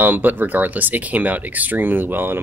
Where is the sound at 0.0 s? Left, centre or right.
Right.